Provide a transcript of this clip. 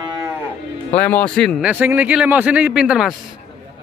Lemosin. Nek sing niki lemosin iki pinten, Mas?